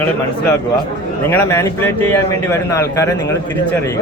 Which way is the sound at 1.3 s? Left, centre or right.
Centre.